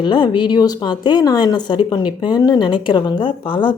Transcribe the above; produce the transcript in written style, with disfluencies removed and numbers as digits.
இல்லை வீடியோஸ் பார்த்தே நான் என்ன சரி பண்ணிப்பேன்னு நினைக்கிறவங்க பல.